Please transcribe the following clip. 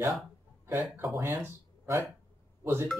Yeah? Okay, a couple hands, right? Was it